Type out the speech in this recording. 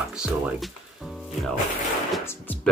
So like, you know, it's